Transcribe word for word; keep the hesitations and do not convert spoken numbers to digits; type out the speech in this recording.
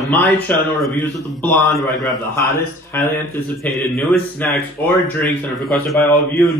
My channel, Reviews with the Blonde, where I grab the hottest, highly anticipated, newest snacks or drinks and are requested by all of you.